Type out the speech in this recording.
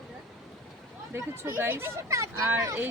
দেখেছো গাইস? আর এই